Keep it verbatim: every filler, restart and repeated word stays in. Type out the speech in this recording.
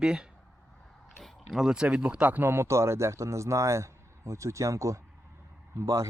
Але це від двохтактного мотора, дехто не знає. Оцю темку бажано.